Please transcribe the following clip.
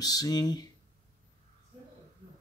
See.